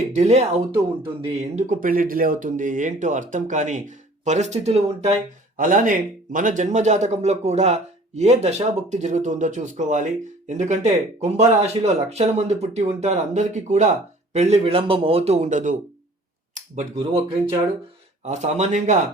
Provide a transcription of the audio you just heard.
Delay అవుతూ ఉంటుంది. ఎందుకు పెళ్లి డిలే అవుతుంది ఏంటో అర్థం కాని పరిస్థితులు ఉంటాయి. అలానే మన జన్మజాతకంలో కూడా ఏ దశాభుక్తి జరుగుతుందో చూసుకోవాలి. ఎందుకంటే కుంభరాశిలో లక్షల మంది పుట్టి ఉంటారు, అందరికీ కూడా పెళ్లి విళంబం అవుతూ ఉండదు. బట్ గురువు వక్రించాడు. సామాన్యంగా.